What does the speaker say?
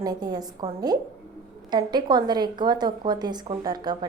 అయితే వేసుకోండి. అంటే కొందరు ఎక్కువ తక్కువ తీసుకుంటారు కాబట్టి.